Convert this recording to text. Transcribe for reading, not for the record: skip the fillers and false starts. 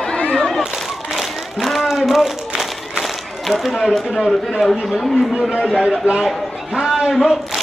2-1. Đập cái đều, đập cái đều, đập cái đều gì mà giống như mưa rơi vậy, đập lại. 2-1.